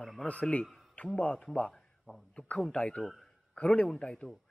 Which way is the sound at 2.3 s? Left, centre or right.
Left.